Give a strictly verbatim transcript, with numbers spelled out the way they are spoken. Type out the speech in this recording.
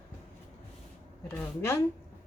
그러면.